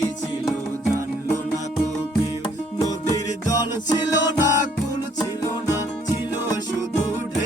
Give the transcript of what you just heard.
ছিল জানলো না তো কেউ। নদীর জল ছিল না, কুল ছিল না, ছিল শুধু।